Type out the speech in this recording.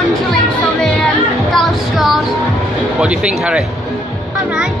What do you think, Harry? Alright.